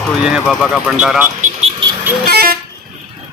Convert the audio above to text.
तो ये है बाबा का भंडारा।